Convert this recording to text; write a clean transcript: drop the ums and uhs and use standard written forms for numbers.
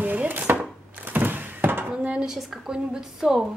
Перец. Ну, наверное, сейчас какой-нибудь соус.